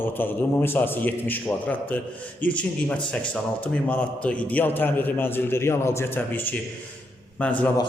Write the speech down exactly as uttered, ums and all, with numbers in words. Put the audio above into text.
Otağıdır. Ümumi sahəsi yetmiş kvadratdır. İlkin qiyməti səksən altı min manatdır. İdeal təmirli mənzildir. Real alıcıya təbii ki, mənzilə bax.